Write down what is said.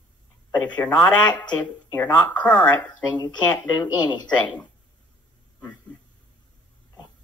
But if you're not active, you're not current, then you can't do anything. Mm-hmm.